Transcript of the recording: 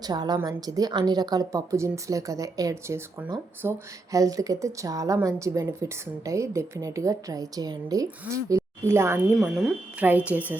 చాలా మంచిది. అన్ని రకాల పప్పు దినుసులే కదా యాడ్ చేసుకున్నాం. సో హెల్త్కి అయితే చాలా మంచి బెనిఫిట్స్ ఉంటాయి. డెఫినెట్గా ట్రై చేయండి. ఇలా అన్నీ మనం ఫ్రై చేసే.